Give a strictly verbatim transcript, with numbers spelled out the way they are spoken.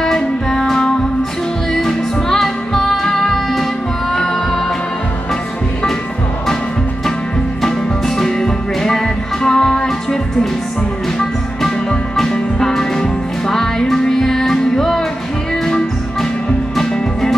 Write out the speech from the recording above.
I'm bound to lose my mind. Watch me fall to the red hot drifting sands. I'm fire in your hands.